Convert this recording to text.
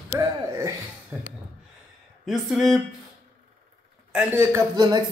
Hey. You sleep and wake up the next.